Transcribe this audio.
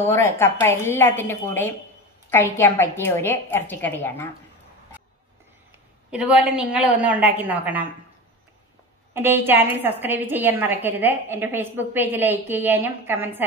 ചോറ്, കപ്പ എല്ലാത്തിന്റെ കൂടെയും കഴിക്കാൻ പറ്റിയ ഒരു ഇറച്ചിക്കറിയാണ്. ഇതുപോലെ നിങ്ങളൊന്ന് ഉണ്ടാക്കി നോക്കണം. എന്റെ ഈ ചാനൽ സബ്സ്ക്രൈബ് ചെയ്യാൻ മറക്കരുത്. എന്റെ Facebook page like ചെയ്യാനും കമൻറ്റ്സ്.